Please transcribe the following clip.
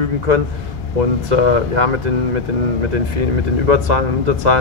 Können. Und ja, mit den Überzahlen und Unterzahlen.